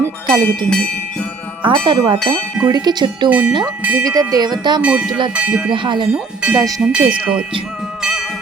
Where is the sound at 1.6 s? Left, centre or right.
Right.